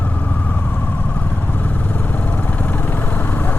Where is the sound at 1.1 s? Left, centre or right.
Left.